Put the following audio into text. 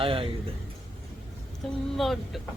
ಆಗಿದೆ. ತುಂಬ ಉಂಟು.